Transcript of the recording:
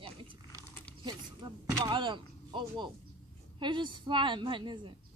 Yeah, me too. Hits the bottom. Oh, whoa. Hers is flat and mine isn't.